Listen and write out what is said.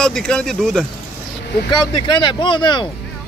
Caldo de cana de Duda. O caldo de cana é bom ou não?